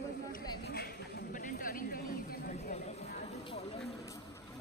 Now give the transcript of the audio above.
Was not climbing, but in turning, you cannot.